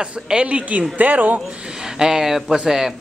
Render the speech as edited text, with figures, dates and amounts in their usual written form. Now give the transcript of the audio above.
Eli Quintero, pues.